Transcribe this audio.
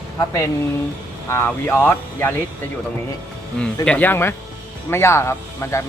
ถ้าเป็นVios Yaris จะอยู่ตรงนี้ แกะยากไหม ไม่ยากครับ มันจะ